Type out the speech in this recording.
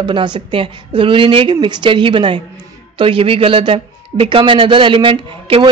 बना सकते हैं, ज़रूरी नहीं है कि मिक्सचर ही बनाएं, तो ये भी गलत है। Become another element, कि वो।